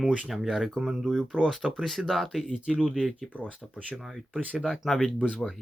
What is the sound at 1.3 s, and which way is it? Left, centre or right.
Speech, left.